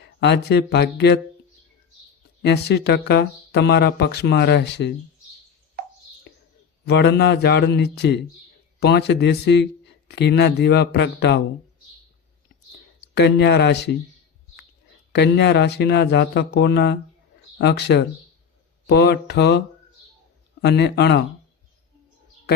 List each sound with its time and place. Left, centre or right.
0.0 s speech: left
2.4 s speech: left
6.8 s a man's voice: left
13.1 s a man's voice: left
15.1 s a man's voice: left